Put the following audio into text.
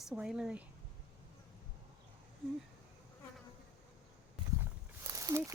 สวยเลย นี่